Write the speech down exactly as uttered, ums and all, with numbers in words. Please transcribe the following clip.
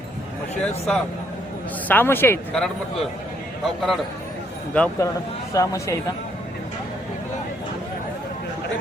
म्हशी आहेत सहा. सहा म्हशी आहेत. कराडमधलं गाव कराड. गाव कराड. सहा म्हशी आहेत हा.